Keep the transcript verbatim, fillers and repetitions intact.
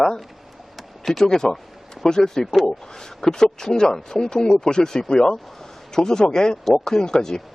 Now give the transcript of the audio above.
뒤쪽에서 보실 수 있고 급속 충전, 송풍구 보실 수 있고요. 조수석에 walk-in까지.